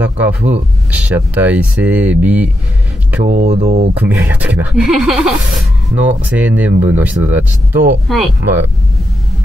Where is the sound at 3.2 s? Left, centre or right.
Right.